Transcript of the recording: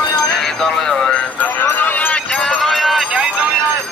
သွားလို့ရပါတယ်။